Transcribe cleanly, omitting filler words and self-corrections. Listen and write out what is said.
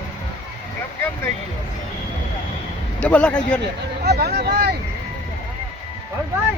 કેમ થઈ ગયો? ડબલ લખાઈ ગયો એટલે. ભાઈ.